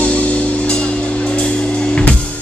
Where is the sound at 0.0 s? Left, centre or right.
Left.